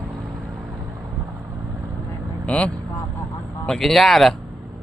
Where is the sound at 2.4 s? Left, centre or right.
Centre.